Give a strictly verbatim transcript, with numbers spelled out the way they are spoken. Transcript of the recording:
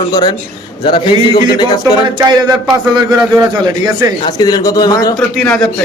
করেন, যারা ফেন্সি এইগুলি কবুতর নিয়ে কাজ করেন। বর্তমানে চার হাজার পাঁচ হাজার করে জোড়া চলে, ঠিক আছে? আজকে দিলেন কত ভাই মাত্র? মাত্র তিন হাজার টাকা।